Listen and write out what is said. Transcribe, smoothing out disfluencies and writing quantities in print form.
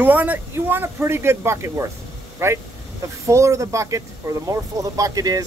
You want a pretty good bucket worth, right? The fuller the bucket, or the more full the bucket is,